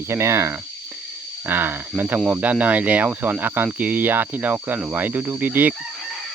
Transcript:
ใช่ไหม มันสงบด้านในแล้ว ส่วนอาการกิริยาที่เราเคลื่อนไหวดุกๆดิกๆ